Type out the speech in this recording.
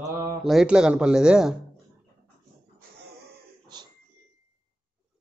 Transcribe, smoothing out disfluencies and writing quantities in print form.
లైట్లో కనపడలేదే.